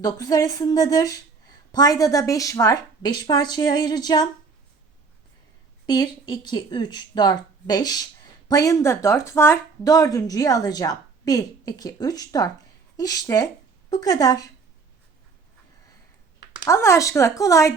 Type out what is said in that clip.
9 arasındadır. Payda da 5 var. 5 parçaya ayıracağım. 1, 2, 3, 4, 5. Payında 4 var. Dördüncüyü alacağım. 1, 2, 3, 4. İşte bu kadar. Allah aşkına kolay.